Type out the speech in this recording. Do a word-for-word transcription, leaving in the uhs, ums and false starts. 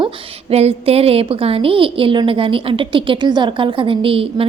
వెళ్తే రేపు కానీ ఎల్లుండి కానీ, అంటే టికెట్లు దొరకాలి కదండి మనకి.